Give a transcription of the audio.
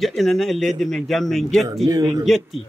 Joɗɗinana en leydi men jam, min jetti, min jetti.